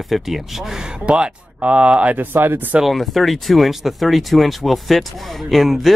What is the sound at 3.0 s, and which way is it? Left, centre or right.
Speech, centre.